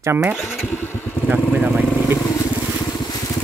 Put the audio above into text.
100 m. Rồi, bây giờ mời anh chị đi.